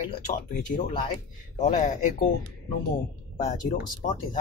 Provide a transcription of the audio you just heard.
Lựa chọn về chế độ lái đó là Eco, Normal và chế độ Sport thể thao.